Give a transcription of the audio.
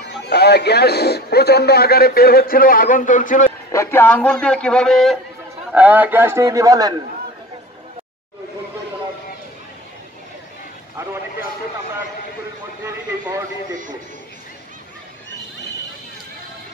Gas প্রচন্ড আকারে বের হচ্ছিল, আগুন জ্বলছিল। একটি আঙ্গুল দিয়ে কিভাবে গ্যাসটি নিভালেন। আরো অনেকে আছেন, আমরা কিছুক্ষণের মধ্যে এই মহলটি দেখব।